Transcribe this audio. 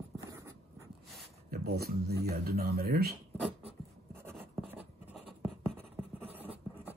They're both in the denominators.